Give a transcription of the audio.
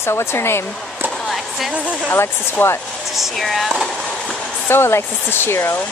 So what's your name? Alexis. Alexis what? Tashiro. So Alexis Tashiro,